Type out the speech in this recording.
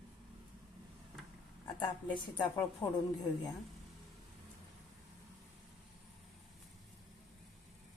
आता आपले सीताफळ फोडून घेऊया.